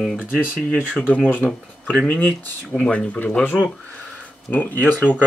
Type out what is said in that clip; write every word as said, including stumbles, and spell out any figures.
Где сие чудо можно применить, ума не приложу. Ну, если у